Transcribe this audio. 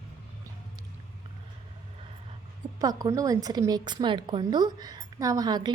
ಉಪ್ಪು ಹಾಕ್ಕೊಂಡು ಒಂದ್ಸರಿ ಮಿಕ್ಸ್ ಮಾಡಿಕೊಂಡು ನಾವು ಆಗಲೇ.